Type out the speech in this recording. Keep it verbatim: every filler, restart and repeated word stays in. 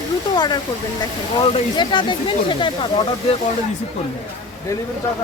দ্রুত অর্ডার করবেন। দেখেন, কলটা যেটা দেখবেন সেটাই পাবেন। অর্ডার দিয়ে কলটা রিসিভ করবেন। Delivery charge.